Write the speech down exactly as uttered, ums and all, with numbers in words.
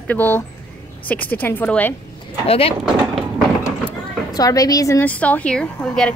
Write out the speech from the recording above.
Six to ten foot away. Okay. So our baby is in this stall here. We've got a